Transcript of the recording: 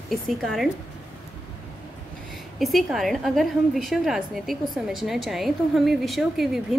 इसी कारण अगर हम विश्व राजनीति को समझना चाहें तो हमें विश्व के विभिन्न